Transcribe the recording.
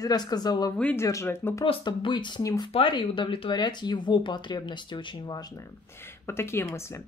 Зря сказала выдержать, но просто быть с ним в паре и удовлетворять его потребности очень важные. Вот такие мысли.